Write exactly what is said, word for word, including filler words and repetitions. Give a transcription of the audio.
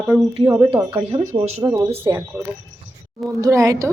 তারপর রুটি হবে, তরকারি হবে, সমস্তটা তোমাদের শেয়ার করবো। বন্ধুরা, এই তো।